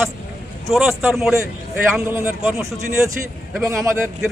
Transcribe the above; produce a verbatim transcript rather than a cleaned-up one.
চৌরাস্তার মোড়ে এই আন্দোলনের কর্মসূচি নিয়েছি এবং আমাদের।